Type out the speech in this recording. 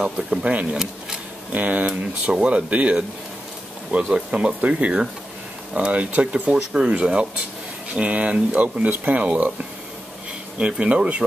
The companion. And so what I did was I come up through here, you take the four screws out and you open this panel up. And if you notice